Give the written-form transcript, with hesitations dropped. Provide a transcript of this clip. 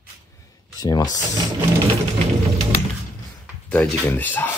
閉めます。大事件でした。